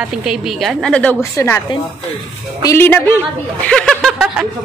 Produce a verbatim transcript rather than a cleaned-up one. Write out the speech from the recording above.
Ating kaibigan. Ano daw gusto natin? Pili na, Bi.